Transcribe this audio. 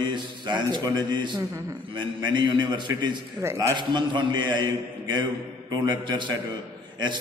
Science colleges, many universities. Right. Last month only I gave two lectures at S.